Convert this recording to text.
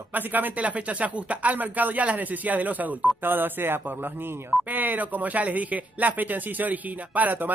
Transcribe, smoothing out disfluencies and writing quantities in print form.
Básicamente la fecha se ajusta al mercado y a las necesidades de los adultos. Todo sea por los niños. Pero como ya les dije, la fecha en sí se origina para tomar